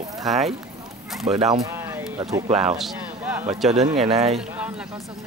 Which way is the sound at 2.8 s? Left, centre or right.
Centre.